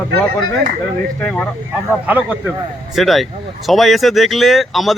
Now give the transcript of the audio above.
দোয়া করবেন যেন নেক্সট টাইম আর আমরা ভালো করতে পারি। সেটাই, সবাই এসে দেখলে আমাদের।